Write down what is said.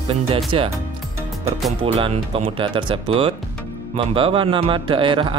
Penjajah. Perkumpulan pemuda tersebut membawa nama daerah.